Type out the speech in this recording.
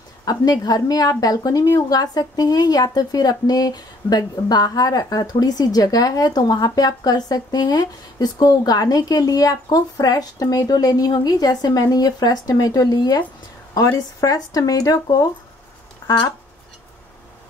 अपने घर में आप बालकनी में उगा सकते हैं या तो फिर अपने बाहर थोड़ी सी जगह है तो वहाँ पे आप कर सकते हैं। इसको उगाने के लिए आपको फ्रेश टमाटो लेनी होगी, जैसे मैंने ये फ्रेश टमाटो ली है। और इस फ्रेश टमाटो को आप